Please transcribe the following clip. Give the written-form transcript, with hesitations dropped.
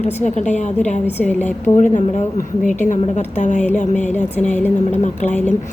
മറച്ചു വെക്കേണ്ട യാതൊരു ആവശ്യവുമില്ല. എപ്പോഴും നമ്മുടെ വീട്ടിൽ നമ്മുടെ ഭർത്താവായാലും അമ്മയായാലും അച്ഛനായാലും നമ്മുടെ മക്കളായാലും.